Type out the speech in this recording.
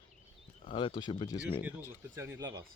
Ale to się będzie zmieniać. Już niedługo, specjalnie dla Was.